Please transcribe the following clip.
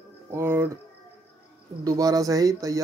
और दोबारा से ही तैयार।